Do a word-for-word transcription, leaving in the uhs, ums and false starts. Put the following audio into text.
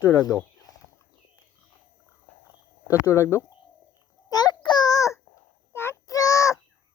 ডাক দাও, চাচু ডাক দাও। চাচু। চাচু।